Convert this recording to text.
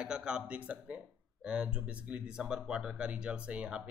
का आप देख सकते हैं जो बेसिकली दिसंबर क्वार्टर का रिजल्ट है यहाँ पे।